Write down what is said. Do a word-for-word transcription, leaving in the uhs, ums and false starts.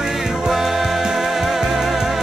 Everywhere.